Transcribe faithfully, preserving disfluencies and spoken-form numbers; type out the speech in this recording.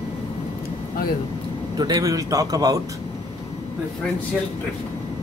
Okay. Today we will talk about preferential trip.